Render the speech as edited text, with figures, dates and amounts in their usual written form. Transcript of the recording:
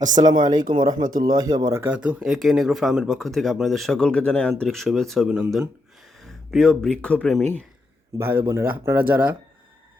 আসসালামু আলাইকুম রহমতুল্লাহ বরাকাতু। একে এগ্রো ফার্মের পক্ষ থেকে আপনাদের সকলকে জানাই আন্তরিক শুভেচ্ছা অভিনন্দন। প্রিয় বৃক্ষপ্রেমী ভাই বোনেরা, আপনারা যারা